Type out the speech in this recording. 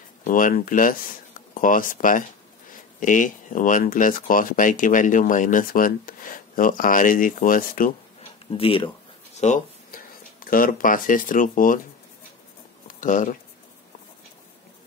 1 plus cos pi, a 1 plus cos pi की value -1, so r is equals to 0. So curve passes through pole, curve.